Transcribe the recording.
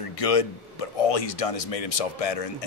Good, but all he's done is made himself better.